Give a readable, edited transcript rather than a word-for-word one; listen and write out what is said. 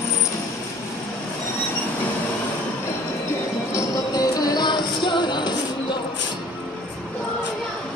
Que pronto te verás llorando.